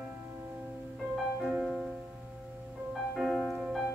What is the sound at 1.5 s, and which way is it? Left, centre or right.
Music, centre.